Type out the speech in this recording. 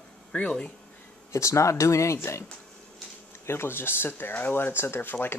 Really, it's not doing anything. It'll just sit there. I let it sit there for like an